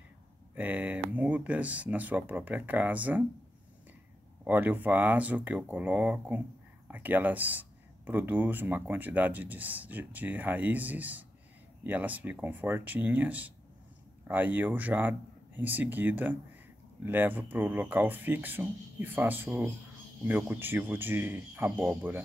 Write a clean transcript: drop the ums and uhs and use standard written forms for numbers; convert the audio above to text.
mudas na sua própria casa. Olha o vaso que eu coloco, aqui elas produzem uma quantidade de raízes e elas ficam fortinhas. Aí eu já, em seguida, levo para o local fixo e faço o meu cultivo de abóbora.